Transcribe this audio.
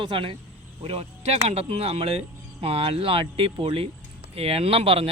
റോസാണ്. ഒരു ഒറ്റ കണ്ടെത്തുന്ന നമ്മൾ നല്ല അടിപൊളി എണ്ണം പറഞ്ഞ.